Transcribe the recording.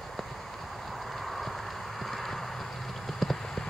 (no speech)